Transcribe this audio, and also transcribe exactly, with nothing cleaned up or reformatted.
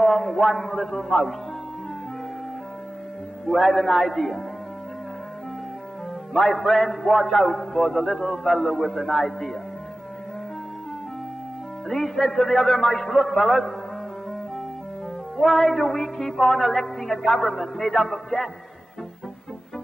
One little mouse who had an idea. My friend, watch out for the little fellow with an idea. And he said to the other mice, "Look, fellas, why do we keep on electing a government made up of cats?"